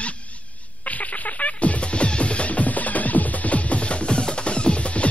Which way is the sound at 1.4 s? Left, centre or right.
Left.